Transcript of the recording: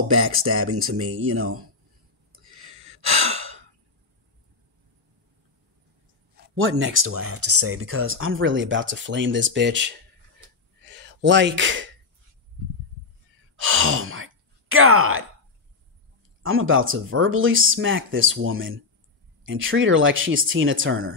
Backstabbing to me, you know. What next do I have to say? Because I'm really about to flame this bitch. Like, oh my God. I'm about to verbally smack this woman and treat her like she's Tina Turner.